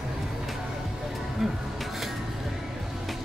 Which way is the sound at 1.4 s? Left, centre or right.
Centre.